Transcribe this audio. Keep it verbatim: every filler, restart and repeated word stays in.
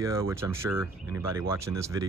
Which I'm sure anybody watching this video